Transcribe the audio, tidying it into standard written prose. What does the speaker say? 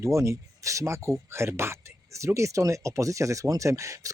Dłoni w smaku herbaty. Z drugiej strony opozycja ze Słońcem w